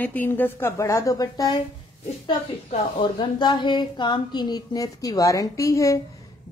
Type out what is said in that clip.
3 गज का बड़ा दुपट्टा है। स्टफ इसका ऑर्गेन्जा है, काम की नीटनेस की वारंटी है।